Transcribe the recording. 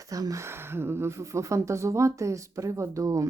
Там фантазувати з приводу.